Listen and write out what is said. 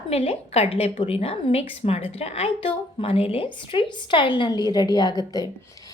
ಆಮೇಲೆ ಕಡಲೆಪುರಿನ ಮಿಕ್ಸ್ ಮಾಡಿದ್ರೆ ಆಯಿತು, ಮನೇಲೇ ಸ್ಟ್ರೀಟ್ ಸ್ಟೈಲ್ನಲ್ಲಿ ರೆಡಿ ಆಗುತ್ತೆ.